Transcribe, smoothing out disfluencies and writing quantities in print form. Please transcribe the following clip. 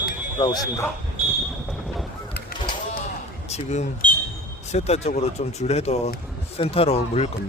돌아오습니다. 지금 센터 쪽으로 좀 줄해도 센터로 물릴 겁니다.